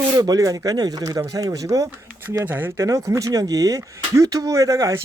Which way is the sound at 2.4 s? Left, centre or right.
Right.